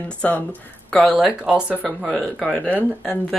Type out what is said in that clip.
Some garlic, also from her garden, and